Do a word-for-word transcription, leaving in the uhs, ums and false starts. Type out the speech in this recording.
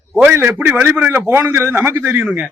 கோயில் எப்படி வழிமுறையில போகணுங்கிறது நமக்கு தெரியணுங்க.